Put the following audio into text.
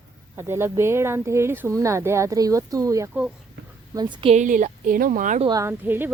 ಅದೆಲ್ಲ ಬೇಡ ಅಂತ ಹೇಳಿ ಸುಮ್ಮನಾದೆ. ಆದರೆ ಇವತ್ತು ಯಾಕೋ ಮನ್ಸು ಕೇಳಲಿಲ್ಲ, ಏನೋ ಮಾಡುವ ಅಂತ ಹೇಳಿ.